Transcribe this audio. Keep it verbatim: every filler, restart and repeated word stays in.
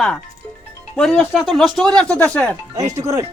পরিবেশটা তো নষ্ট করে আসছো দেশের। এই করে।